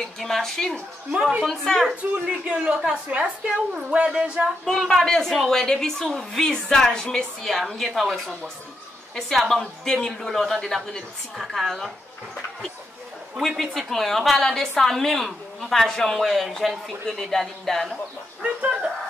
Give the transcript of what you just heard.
Gen machin. Manmi, li di w li gen lokasyon. Èske ou wè deja? Bon, m pa bezwen wè, depi sou vizaj mesye a, m gentan wè son bòs li. Mesye a ban m 2000 dola, w tande l ap rele l ti kakaran. Wi pitit mwen, an palan de sa menm, m pa janm wè jèn fi k rele Dalinda non. Men tande.